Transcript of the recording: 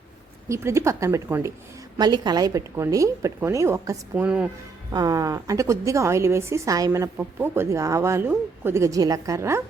ఇప్పుడు ఇది పక్కన పెట్టుకోండి. మళ్ళీ కళాయి పెట్టుకోండి. పెట్టుకొని ఒక స్పూను అంటే కొద్దిగా ఆయిల్ వేసి సాయమినపప్పు, కొద్దిగా ఆవాలు, కొద్దిగా జీలకర్ర.